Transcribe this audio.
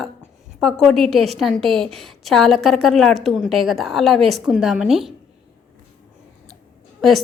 Pakodi taste అంటే చాలా కరకరలాడుతూ ఉంటాయి కదా, అలా వేసుకుందామని.